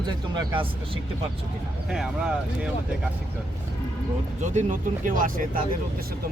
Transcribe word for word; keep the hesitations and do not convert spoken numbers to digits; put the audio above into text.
তোমরা কাজ শিখতে পারছো কিনা? হ্যাঁ, আমরা সেই অনুযায়ী কাজ শিখতে পারছি। তো যদি নতুন কেউ আসে, তাদের উদ্দেশ্যে।